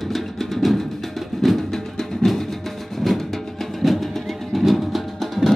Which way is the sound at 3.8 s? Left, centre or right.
Centre.